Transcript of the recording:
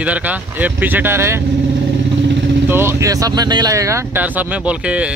इधर का ये पीछे टायर है, तो ये सब में नहीं लगेगा टायर सब में बोल के।